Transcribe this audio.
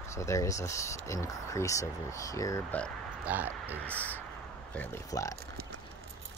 So there is an increase over here, but that is fairly flat.